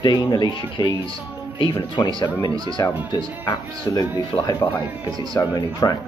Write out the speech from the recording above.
Dean, Alicia Keys, even at 27 minutes, this album does absolutely fly by because it's so many tracks.